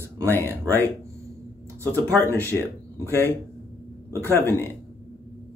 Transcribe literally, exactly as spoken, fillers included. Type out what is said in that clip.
land, right? So it's a partnership, okay? A covenant.